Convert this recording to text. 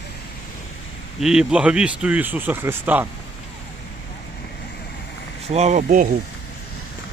І благовістую Ісуса Христа. Слава Богу!